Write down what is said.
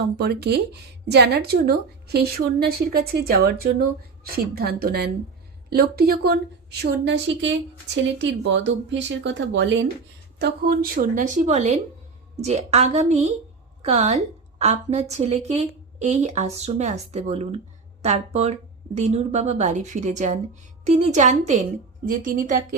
সম্পর্কে জানার জন্য সেই সন্ন্যাসীর কাছে যাওয়ার জন্য সিদ্ধান্ত নেন। লোকটি যখন সন্ন্যাসীকে ছেলেটির বদ অভ্যেসের কথা বলেন, তখন সন্ন্যাসী বলেন যে আগামী কাল আপনার ছেলেকে এই আশ্রমে আসতে বলুন। তারপর দিনুর বাবা বাড়ি ফিরে যান। তিনি জানতেন যে তিনি তাকে